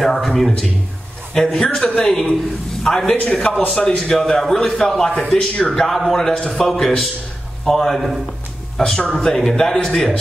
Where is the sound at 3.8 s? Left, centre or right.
Centre.